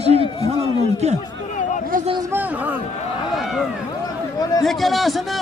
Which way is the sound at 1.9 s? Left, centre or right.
Right.